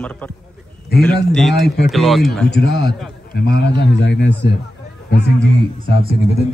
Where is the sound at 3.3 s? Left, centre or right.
Left.